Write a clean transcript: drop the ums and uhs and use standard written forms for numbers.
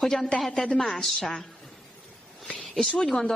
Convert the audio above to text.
Hogyan teheted mássá? És úgy gondolom,